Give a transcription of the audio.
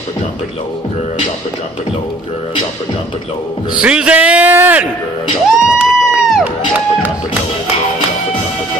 Drop it low, girl. Drop it, drop it low, girl. Drop it, drop it low, girl. Suzanne! Girl, drop it, drop it low, girl. Drop it, drop it low, girl. Drop it, drop it low.